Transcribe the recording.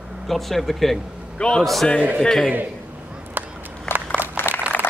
God save the King. God save the King.